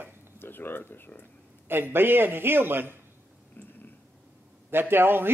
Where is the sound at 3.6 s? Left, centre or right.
Left.